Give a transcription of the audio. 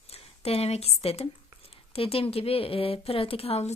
Denemek istedim. Dediğim gibi pratik havlu.